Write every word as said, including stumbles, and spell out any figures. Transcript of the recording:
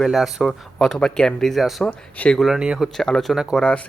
আসো অথবা ক্যামব্রিজে আসো, সেগুলো নিয়ে হচ্ছে আলোচনা করা আছে।